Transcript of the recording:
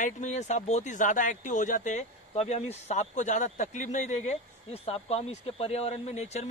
Night में ये सांप बहुत ही ज्यादा एक्टिव हो जाते हैं। तो अभी हम इस सांप को ज्यादा तकलीफ नहीं देंगे। इस सांप को हम इसके पर्यावरण में, नेचर में।